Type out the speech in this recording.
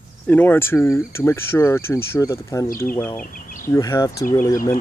In order to make sure, to ensure that the plant will do well, you have to really